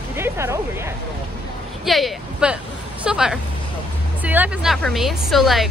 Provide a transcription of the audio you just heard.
The day's not over yet. Yeah, but so far, city life is not for me, so.